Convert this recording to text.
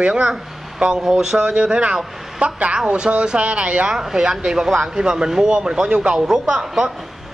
Nguyễn. Còn hồ sơ như thế nào? Tất cả hồ sơ xe này á thì anh chị và các bạn khi mà mình mua mình có nhu cầu rút á, có.